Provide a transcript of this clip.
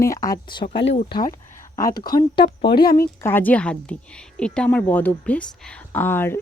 সকালে ওঠার আধ ঘন্টা পরে আমি কাজে হাত দিই, এটা আমার বদ অভ্যেস। আর।